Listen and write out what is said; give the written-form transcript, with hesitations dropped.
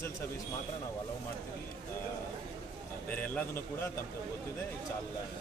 Diesel service ಮಾತ್ರ ನಾವು allow ಮಾಡ್ತೀವಿ. ಬೇರೆ ಎಲ್ಲದನ್ನು ಕೂಡ ತಮಗೆ ಗೊತ್ತಿದೆ, it's all.